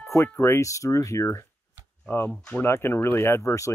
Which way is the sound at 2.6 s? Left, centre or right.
Left.